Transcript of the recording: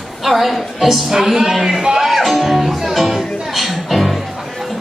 All right, it's for you, man.